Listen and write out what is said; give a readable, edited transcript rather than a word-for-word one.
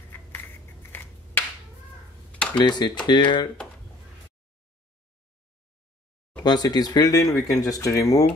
Place it here. Once it is filled in, we can just remove.